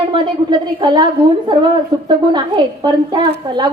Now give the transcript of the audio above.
मध्ये कुठले तरी कला गुण, सर्व सुप्त गुण आहेत, पण त्या कला.